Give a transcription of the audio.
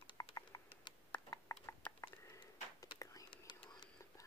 Tickling you on the back.